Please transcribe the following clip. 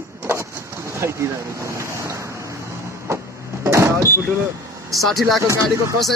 ठुल्ठुलो 60 लाखको गाडीको कसरी।